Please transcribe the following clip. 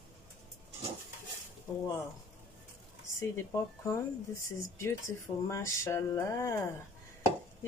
Wow, see the popcorn. This is beautiful, mashallah.